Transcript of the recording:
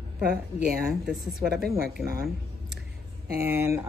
But yeah, this is what I've been working on. And